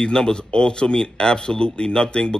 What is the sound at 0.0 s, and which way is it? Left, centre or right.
Speech, left.